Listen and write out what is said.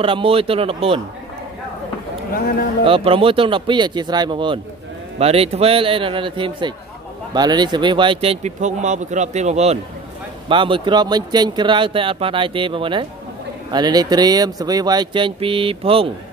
6-14 6-12 អធិស្ឋានបងប្អូន។ បាទ រាជ 12 and another team 6។ បាទ ឥឡូវនេះសវិសវាយចេញពីភងមកពីក្របទៀតបងប្អូន។ បាទ មួយគ្រាប់មិញចេញក្រៅតែអត់ប៉ះដៃទេបងប្អូនណា។ ឥឡូវនេះត្រៀមសវិសវាយចេញពីភង។